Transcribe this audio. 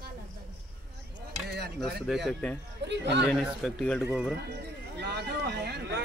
दोस्तों देख सकते हैं Indian spectacled cobra.